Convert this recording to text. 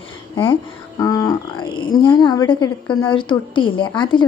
ഞാൻ അവിടെ കിടക്കുന്ന ഒരു തൊട്ടിയില്ലേ, അതിൽ.